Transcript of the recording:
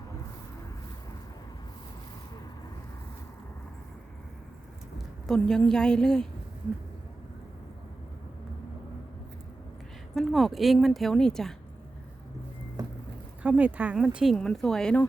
ต้นยังใหญ่เลย มันงอกเองมันแถวนี่จ้ะ เขาไม่ถางมันชิ่งมันสวยเนาะ